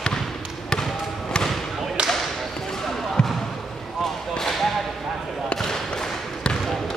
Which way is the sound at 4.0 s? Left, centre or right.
Centre.